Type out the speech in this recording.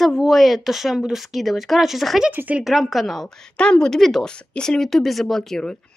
То, что я вам буду скидывать. Короче, заходите в телеграм-канал. Там будет видос, если в ютубе заблокируют.